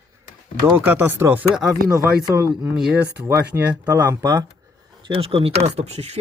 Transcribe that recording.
Do katastrofy, a winowajcą jest właśnie ta lampa. Ciężko mi teraz to przyświecić.